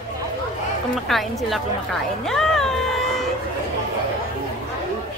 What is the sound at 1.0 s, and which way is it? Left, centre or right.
Speech, centre.